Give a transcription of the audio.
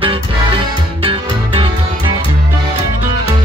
(no speech)